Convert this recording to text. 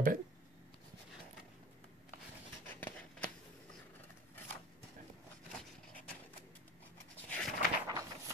It.